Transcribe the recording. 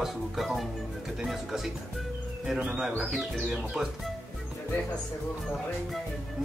Su cajón que tenía su casita. Era una nueva cajita que le habíamos puesto. Le dejas según la reina y...